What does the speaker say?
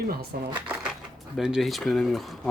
Mi Hasan abi? Bence hiçbir önemi yok.